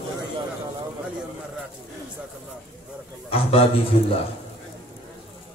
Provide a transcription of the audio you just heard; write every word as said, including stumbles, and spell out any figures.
Ahbabi fillah.